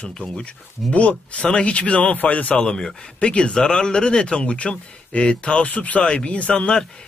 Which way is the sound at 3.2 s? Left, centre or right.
Left.